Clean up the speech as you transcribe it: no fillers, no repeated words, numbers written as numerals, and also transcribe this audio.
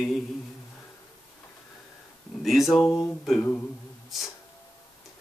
These old boots.